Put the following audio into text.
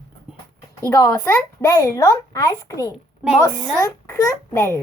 이것은 멜론 아이스크림. 멜론? 머스크 멜론.